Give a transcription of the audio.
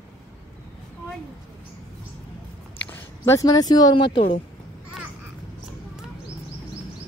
बस मनस्वी और मत तोड़ो।